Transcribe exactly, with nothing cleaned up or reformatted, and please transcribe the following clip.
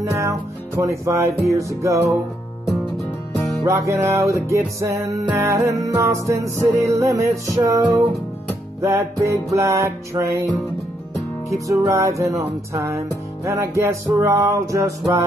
Now, twenty-five years ago, rocking out with a Gibson at an Austin City Limits show. That big black train keeps arriving on time, and I guess we're all just riding.